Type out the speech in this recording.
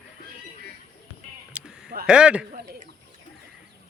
Head.